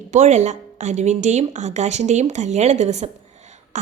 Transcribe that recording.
ഇപ്പോഴല്ല, അനുവിന്റെയും ആകാശിന്റെയും കല്യാണ ദിവസം.